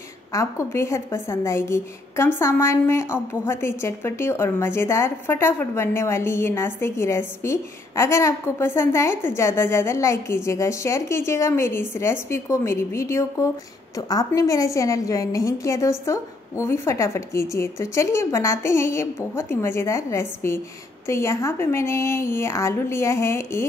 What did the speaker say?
आपको बेहद पसंद आएगी। कम सामान में और बहुत ही चटपटी और मज़ेदार फटाफट बनने वाली ये नाश्ते की रेसिपी अगर आपको पसंद आए तो ज़्यादा से ज़्यादा लाइक कीजिएगा, शेयर कीजिएगा मेरी इस रेसिपी को, मेरी वीडियो को। तो आपने मेरा चैनल ज्वाइन नहीं किया दोस्तों, वो भी फटाफट कीजिए। तो चलिए बनाते हैं ये बहुत ही मज़ेदार रेसिपी। तो यहाँ पे मैंने ये आलू लिया है, एक।